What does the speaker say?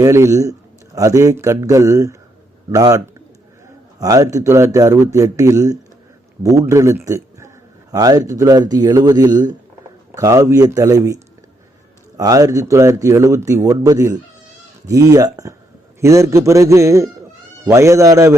7இல் அதே கண்கள் நான், 1968இல் மூன்றெழுத்து, 1970இல் காவிய தலைவி, 1979இல் ஜீயா. இதற்கு பிறகு வயதான.